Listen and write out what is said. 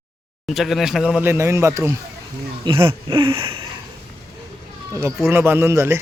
आमच्या गणेशनगरमधले नवीन बाथरूम बघा, पूर्ण बांधून झाले.